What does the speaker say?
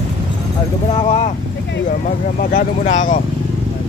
Algo muna ako ha. Sige, magano muna ako.